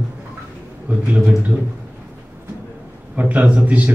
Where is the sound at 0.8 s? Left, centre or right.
Right.